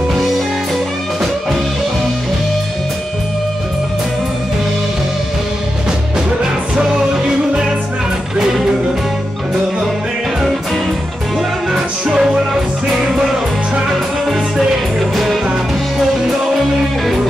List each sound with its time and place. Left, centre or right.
6.4 s music: centre
11.7 s music: centre
13.8 s music: centre